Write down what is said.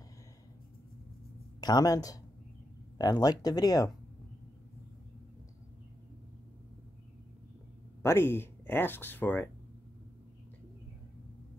Comment and like the video. Buddy asks for it.